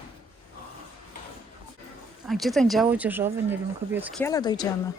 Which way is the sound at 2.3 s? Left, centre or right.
Centre.